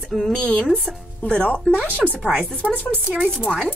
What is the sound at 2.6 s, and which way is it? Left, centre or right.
Speech, right.